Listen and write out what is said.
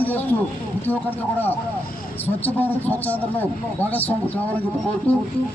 చేస్తూ ప్రతి ఒక్కరితో కూడా స్వచ్ఛ భారత్ స్వచ్ఛాంధ్రలో భాగస్వాములు కావాలని చెప్పి కోరుతూ.